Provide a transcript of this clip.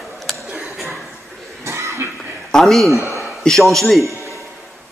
Amin, ishonchli.